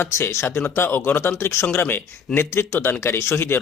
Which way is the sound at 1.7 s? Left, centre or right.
Left.